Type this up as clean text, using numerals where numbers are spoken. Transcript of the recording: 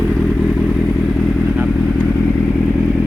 นะครับ